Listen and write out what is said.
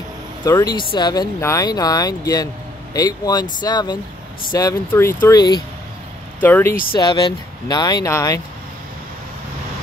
3799. Again, 817-733-3799.